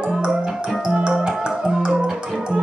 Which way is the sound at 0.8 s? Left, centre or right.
Centre.